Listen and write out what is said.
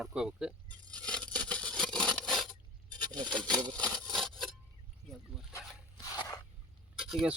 ಮಾಡ್ಕೋಬೇಕು. ಈಗ.